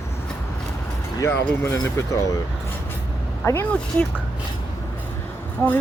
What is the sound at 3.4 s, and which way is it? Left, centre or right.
Speech, left.